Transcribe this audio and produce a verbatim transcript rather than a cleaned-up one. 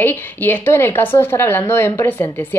Y esto en el caso de estar hablando en presente. Si